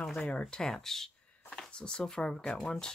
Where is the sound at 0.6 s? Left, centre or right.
Centre.